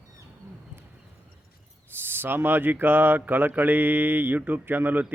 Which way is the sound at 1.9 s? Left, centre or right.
Right.